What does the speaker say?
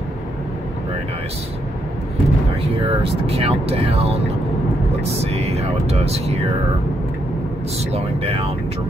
Very nice. Now here's the countdown. Let's see how it does here. It's slowing down.